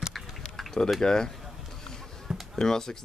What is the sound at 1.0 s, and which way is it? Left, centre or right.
Speech, centre.